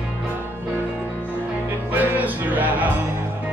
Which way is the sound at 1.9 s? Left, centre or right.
Right.